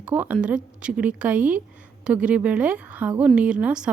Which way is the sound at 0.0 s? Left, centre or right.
Centre.